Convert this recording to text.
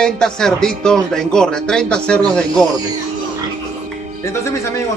30 cerditos de engorde, 30 cerdos de engorde. Entonces, mis amigos,